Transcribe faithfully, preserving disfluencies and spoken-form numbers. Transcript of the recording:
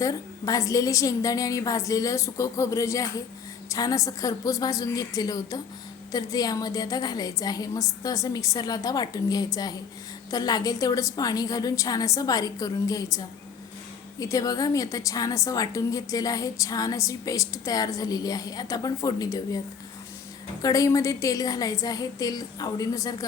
तर भाजलेले शेंगदाणे आणि भाजलेलं सुकं खोबरं जे आहे छान असं खरपूस भाजून घेतलेलं होतं, तर ते यामध्ये आता घालायचं आहे. मस्त असं मिक्सरला आता वाटून घ्यायचं आहे. तर लागेल तेवढंच पाणी घालून छान असं बारीक करून घ्यायचं. इथे बघा मी आता छान असं वाटून घेतलेलं आहे. छान अशी पेस्ट तयार झालेली आहे. आता आपण फोडणी देऊयात. कढईमध्ये तेल घालायचं आहे. तेल आवडीनुसार.